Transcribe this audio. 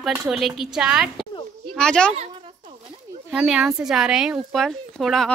पर छोले की चाट। आ जाओ, हम यहाँ से जा रहे हैं ऊपर थोड़ा।